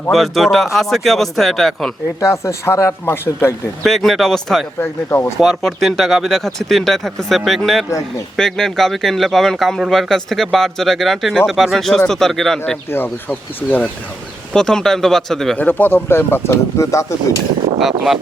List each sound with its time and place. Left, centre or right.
0.1 s speech: centre
2.2 s speech: left
3.8 s speech: centre
4.8 s speech: left
5.4 s speech: centre
12.9 s speech: left
14.5 s speech: centre
15.5 s speech: left
17.7 s speech: centre